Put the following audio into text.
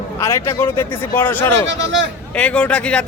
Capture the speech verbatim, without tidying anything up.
আরেকটা গরু দেখতেছি বড় সড়ো, এই গরুটা কি?